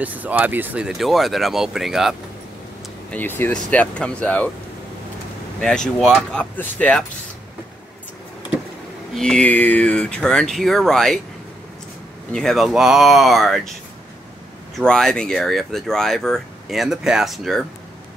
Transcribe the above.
This is obviously the door that I'm opening up, and you see the step comes out. And as you walk up the steps, you turn to your right, and you have a large driving area for the driver and the passenger.